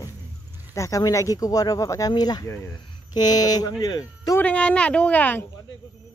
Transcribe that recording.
Dah kami nak pergi kubur arwah bapak kami lah. Ya. Okey. Orang je. Tu dengan anak dua orang.